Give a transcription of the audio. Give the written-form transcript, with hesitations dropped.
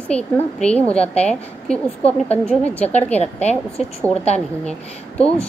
से इतना प्रेम हो जाता है कि उसको अपने पंजों में जकड़ के रखता है, उसे छोड़ता नहीं है। तो।